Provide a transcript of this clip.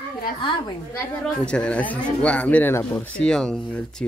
Gracias. Ah, bueno. Gracias, Rosa. Muchas gracias. Guau, miren la porción, el chile.